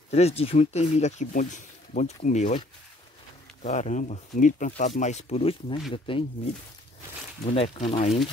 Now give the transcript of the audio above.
13 de junho tem milho aqui bom de comer, olha. Caramba, milho plantado mais por último, né? Ainda tem milho bonecando ainda.